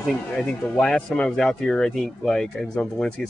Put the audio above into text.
I think the last time I was out there, I think like I was on Valencia.